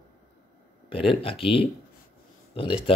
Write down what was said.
Esperen, aquí, donde está.